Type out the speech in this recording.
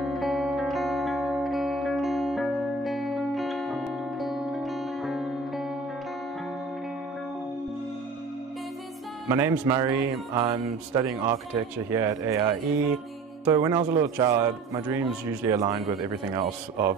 My name's Murray. I'm studying architecture here at AIE. So when I was a little child, my dreams usually aligned with everything else of